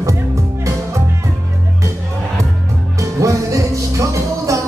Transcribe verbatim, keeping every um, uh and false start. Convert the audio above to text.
When it's cold.